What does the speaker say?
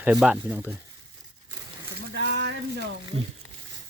ไฟบ้านพี่น้องตัวนี้ ธรรมดานะพี่น้อง.